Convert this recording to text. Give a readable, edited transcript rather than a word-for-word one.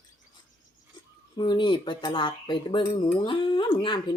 มื้อนี้ไปตลาดไปเบิ่งหมูงามงามพี่